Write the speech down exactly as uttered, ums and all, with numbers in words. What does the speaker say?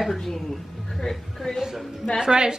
Crib, crib, Trash.